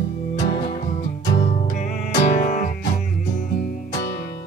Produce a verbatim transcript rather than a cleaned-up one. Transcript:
Mm.